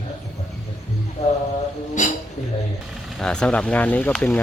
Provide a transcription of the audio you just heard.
สำหรับงานนี้ก็เป็น